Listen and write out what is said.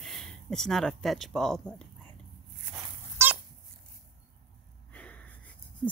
It's not a fetch ball, but.